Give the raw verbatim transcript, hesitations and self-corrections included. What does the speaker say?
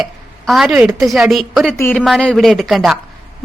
ആരും എടുത്തു ചാടി ഒരു തീരുമാനം ഇവിടെ എടുക്കണ്ട.